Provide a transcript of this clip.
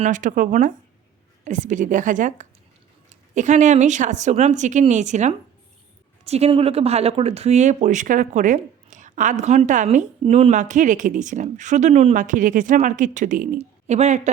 নষ্ট করব না, রেসিপিটি দেখা যাক। এখানে আমি 700 গ্রাম চিকেন নিয়েছিলাম। চিকেনগুলোকে ভালো করে ধুয়ে পরিষ্কার করে আধ ঘন্টা আমি নুন মাখিয়ে রেখে দিয়েছিলাম। শুধু নুন মাখিয়ে রেখেছিলাম, আর কিচ্ছু দিইনি। এবার একটা